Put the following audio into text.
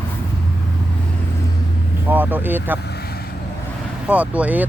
ท่อตัวเอสครับ ท่อตัวเอส